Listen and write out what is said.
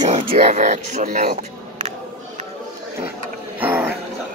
Do you have extra milk?